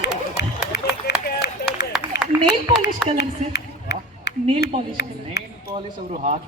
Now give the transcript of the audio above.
Nail polish colour sir, nail polish colour. Nail polish ಅವರು ಹಾಕಿ.